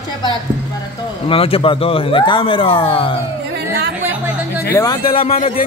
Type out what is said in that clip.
Para todos. Una noche para todos en el cámara. De verdad, pues, Levante la mano quien